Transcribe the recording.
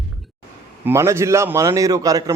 మన జిల్లా మన నీరు కార్యక్రమం.